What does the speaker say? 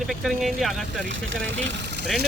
Manufacturing అయింది, ఆగస్టులో registration అయింది. రెండు.